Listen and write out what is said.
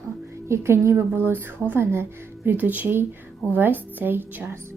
Яке ніби було сховане від очей увесь цей час.